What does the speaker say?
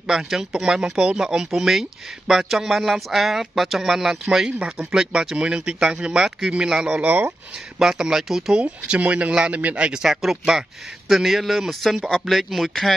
បាទអញ្ចឹងពុកម៉ែបងប្អូនបាទអ៊ំពូមីងបាទចង់បានឡានស្អាតបាទចង់បានឡានថ្មីបាទកុំភ្លេចបាទជាមួយនឹងទីតាំងខ្ញុំបាទគឺមានឡានល្អៗបាទតម្លៃធូរធូរជាមួយនឹងឡានដែលមានឯកសារគ្រប់បាទធានាលើម៉ាស៊ីនប្រអប់លេខ1ខែ។